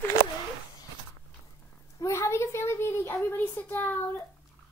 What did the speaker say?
We're having a family meeting. Everybody sit down.